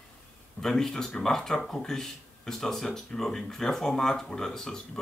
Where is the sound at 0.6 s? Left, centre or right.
Centre.